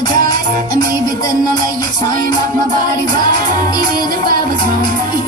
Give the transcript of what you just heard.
And maybe then I'll let you try and rock my body right. Even if I was wrong.